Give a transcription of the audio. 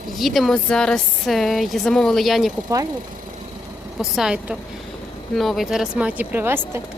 Їдемо зараз, я замовила Яні купальник по сайту новий. Зараз мають її привезти.